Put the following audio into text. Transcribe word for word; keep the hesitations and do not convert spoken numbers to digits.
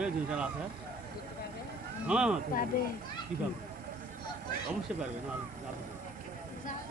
জিনিসটা আছে। হ্যাঁ, পারবে। কি পারবে? অবশ্যই পারবে না।